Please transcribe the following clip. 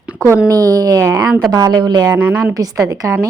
కొన్ని అంత బాగాలేవులే అని అనిపిస్తుంది. కానీ.